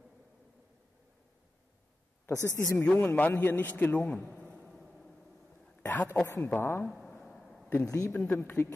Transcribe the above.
Das ist diesem jungen Mann hier nicht gelungen. Er hat offenbar den liebenden Blick